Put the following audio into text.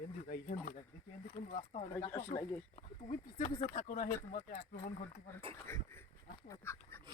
এন্দি যাই, এন্দি যাই, দেখি এন্দি কোন রাস্তা হয় না। তুমি পিছে পিছে থাকো না, হে তোমাকে আক্রমণ করতে পারে।